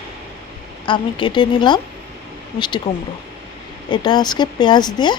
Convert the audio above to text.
আমি কেটে নিলাম মিষ্টি কুমড়ো। এটা আজকে পেঁয়াজ দিয়ে।